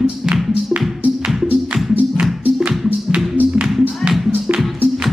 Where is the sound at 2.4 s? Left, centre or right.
Right.